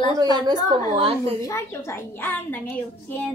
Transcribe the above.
Uno ya no es como antes. Los muchachos ahí andan, ellos tienen.